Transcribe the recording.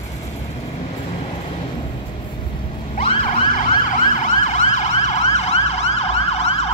(no speech)